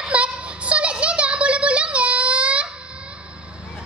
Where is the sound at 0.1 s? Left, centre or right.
Right.